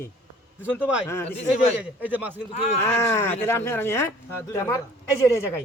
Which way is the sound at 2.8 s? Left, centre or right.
Centre.